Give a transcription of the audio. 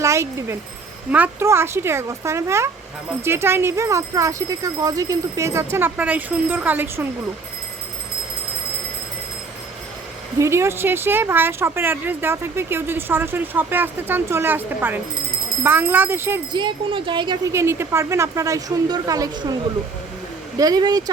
Like দিবেন। মাত্র 80 টাকা গজ, তাই না ভাইয়া? যেটাই নিবে মাত্র 80 টাকা গজে কিন্তু পেয়ে যাচ্ছেন আপনারা এই সুন্দর কালেকশনগুলো। ভিডিও শেষে ভাইয়া শপের অ্যাড্রেস দেওয়া থাকবে, কেউ যদি সরাসরি শপে আসতে চান চলে আসতে পারেন। বাংলাদেশের যে কোনো জায়গা থেকে নিতে পারবেন আপনারা এই সুন্দর কালেকশনগুলো। ডেলিভারি।